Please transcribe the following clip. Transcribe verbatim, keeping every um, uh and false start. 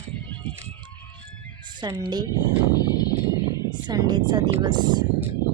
Sunday, संडेचा दिवस.